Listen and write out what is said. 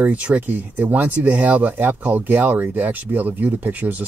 Very tricky. It wants you to have an app called Gallery to actually be able to view the pictures. The